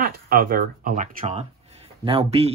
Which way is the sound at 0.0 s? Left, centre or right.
Right.